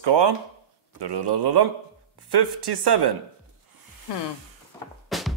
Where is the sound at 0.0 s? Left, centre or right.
Right.